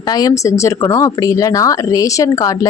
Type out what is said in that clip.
கட்டாயம் செஞ்சுருக்கணும். அப்படி இல்லைன்னா ரேஷன் கார்டில்.